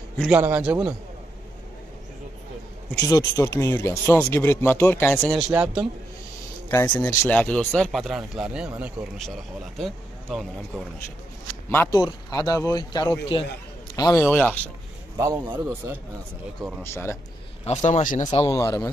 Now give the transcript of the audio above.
Yurgani qancha buni? 334 ming yurgan. Sons gibrid motor, konditsioner ishlayaptimi? Konditsioner ishlayapti, do'stlar. Подрамник larni ham mana ko'rinishlari holati, tomondan ham ko'rinishi. Motor, ходовой, коробка, hamma yo'q yaxshi. Balonlari, do'stlar, mana sizlarga ko'rinishlari. Avtomashina salonlarimiz.